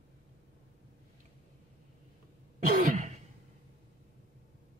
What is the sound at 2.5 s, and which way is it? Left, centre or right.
Throat clearing, right.